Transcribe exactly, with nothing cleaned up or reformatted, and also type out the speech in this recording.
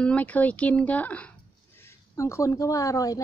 ไม่เคยกินก็ บางคนก็ว่าอร่อย